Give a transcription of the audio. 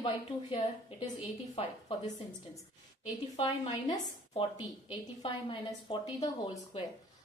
Y2 here? It is 85 for this instance. 85 minus 40, 85 minus 40 the whole square.